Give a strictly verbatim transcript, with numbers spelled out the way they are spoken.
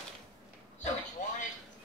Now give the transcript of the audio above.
So it's wanted.